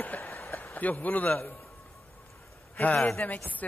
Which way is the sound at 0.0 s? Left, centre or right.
Left.